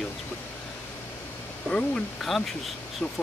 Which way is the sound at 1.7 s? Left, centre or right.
Centre.